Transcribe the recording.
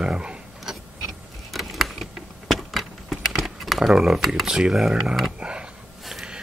I don't know if you can see that or not.